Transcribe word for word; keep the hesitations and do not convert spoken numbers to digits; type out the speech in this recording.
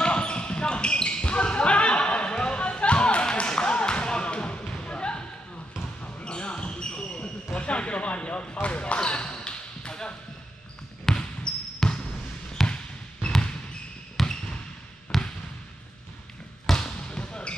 我上去的话，你要 cover 我。好像。